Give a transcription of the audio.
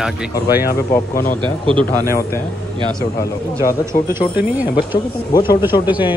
यहाँ की। और भाई यहाँ पे पॉपकॉर्न होते हैं, खुद उठाने होते हैं, यहाँ से उठा लो। ज़्यादा छोटे छोटे नहीं है बच्चों के, तो बहुत छोटे छोटे से हैं।